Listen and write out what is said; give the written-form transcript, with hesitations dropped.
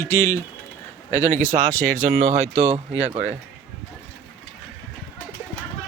Till এই জন্য কিছু আসে, এর জন্য হয়তো ইয়া করে।